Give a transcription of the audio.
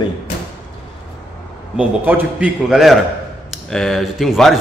Bom, bocal de piccolo, galera. Já tenho vários.